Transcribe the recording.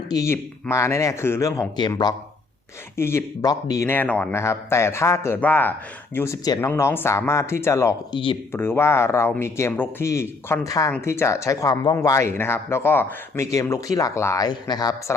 อียิปต์มาแน่ๆคือเรื่องของเกมบล็อก อียิปต์บล็อกดีแน่นอนนะครับ แต่ถ้าเกิดว่า U17 น้องๆ สามารถที่จะหลอกอียิปต์หรือว่าเรามีเกมรุกที่ค่อนข้างที่จะใช้ความว่องไวนะครับ แล้วก็มีเกมรุกที่หลากหลายนะครับ